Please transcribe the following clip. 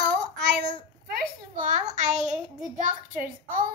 First of all, the doctors.